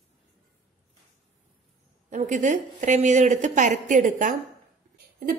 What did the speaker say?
നമുക്കിത് ഇത്രയും വീതം എടുത്ത് പരത്തിയെടുക്കാം. ഇത്.